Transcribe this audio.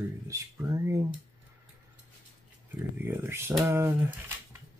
Through the spring, through the other side.